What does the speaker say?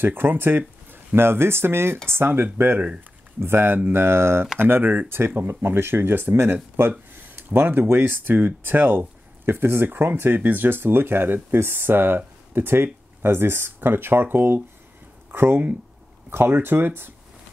A chrome tape. Now this to me sounded better than another tape I'm going to show you in just a minute. But one of the ways to tell if this is a chrome tape is just to look at it. The tape has this kind of charcoal chrome color to it.